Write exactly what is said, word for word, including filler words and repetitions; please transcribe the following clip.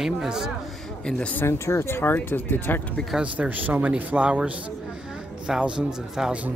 Is in the center. It's hard to detect because there's so many flowers, thousands and thousands.